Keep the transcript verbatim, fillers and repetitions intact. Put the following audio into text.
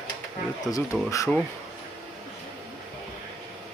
Jött az utolsó.